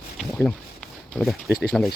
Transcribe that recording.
Okay lang. Talaga, tiis-tiis lang, guys.